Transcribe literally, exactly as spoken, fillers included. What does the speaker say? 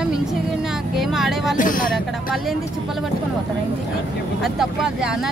మించిన గేమ్ ఆడే వాళ్ళు ఉన్నారు అక్కడ. వాళ్ళు ఏంది చిప్పలు పట్టుకొని పోతారు ఇంటికి? అది తప్పు. అది.